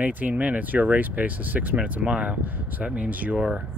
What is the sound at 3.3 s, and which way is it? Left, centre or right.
Speech, centre.